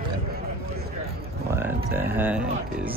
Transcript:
What the heck is